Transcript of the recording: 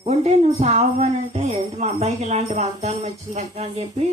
ఉంటే నువ్వు సావు అని అంటే ఏంటి మా అబ్బాయికి ఇలాంటి వాగ్దానం వచ్చింది అక్క అని చెప్పి.